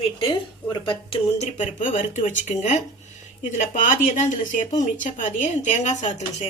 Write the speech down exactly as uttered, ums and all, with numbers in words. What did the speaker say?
விட்டு ஒரு பத்து முந்திரி பருப்பு வறுத்து வச்சுக்கோங்க. இதில் பாதியை தான் இதில் சேர்ப்போம், மிச்ச பாதியை தேங்காய் சாதத்தில் சே.